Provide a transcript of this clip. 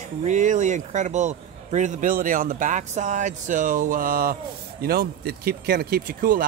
Really incredible breathability on the backside. So, you know, it kind of keeps you cool.